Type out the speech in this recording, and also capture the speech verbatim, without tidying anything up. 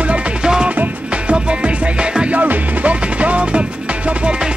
Up, jump up, jump up, me say, yeah, now you're Reebok. Jump up, jump up, me.